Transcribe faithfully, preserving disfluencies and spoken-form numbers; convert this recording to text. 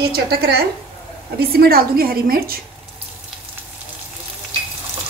ये चटक रहा है, अब इसी में डाल दूंगी हरी मिर्च।